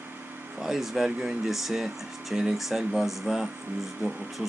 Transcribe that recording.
Faiz vergi öncesi çeyreksel bazda %30.